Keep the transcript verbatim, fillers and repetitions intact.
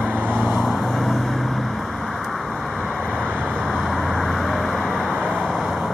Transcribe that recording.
(no speech)